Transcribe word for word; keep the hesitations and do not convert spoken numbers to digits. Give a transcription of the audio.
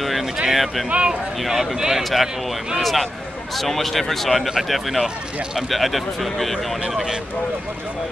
In the camp, and you know, I've been playing tackle, and it's not so much different. So I, I definitely know. Yeah. I'm de- I definitely feel good going into the game.